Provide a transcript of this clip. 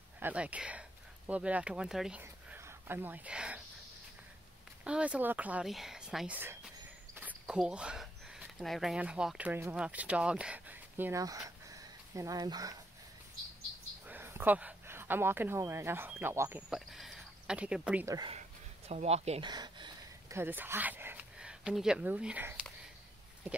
At like a little bit after 1:30, I'm like, oh, it's a little cloudy. It's nice. It's cool. And I ran, walked, ran, walked, jogged, you know. And I'm walking home right now. Not walking, but I'm taking a breather. So I'm walking because it's hot. When you get moving, I get